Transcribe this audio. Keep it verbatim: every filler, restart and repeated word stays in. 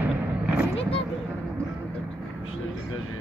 Isn't it, Daddy?